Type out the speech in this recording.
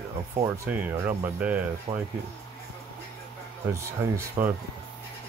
I'm 14. I got my dad. Why you keep... How you smoke it?